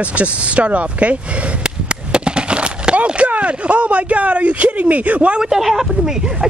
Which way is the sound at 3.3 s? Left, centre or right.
Right.